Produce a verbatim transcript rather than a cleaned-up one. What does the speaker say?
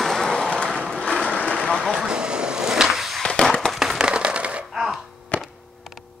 And I'll go for... Ah!